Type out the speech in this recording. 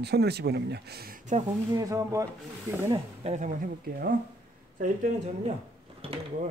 손으로 집어넣으면요. 자, 공중에서 한번 뛰기 전에 땅에서 한번 해볼게요. 자, 일단은 저는요, 이런 걸.